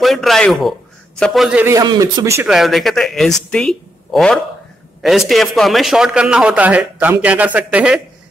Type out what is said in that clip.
कोई ड्राइव हो, सपोज यदि हम मित्सुबिशी ड्राइव देखें तो ST और STF को हमें शॉर्ट करना होता है, तो हम क्या कर सकते हैं?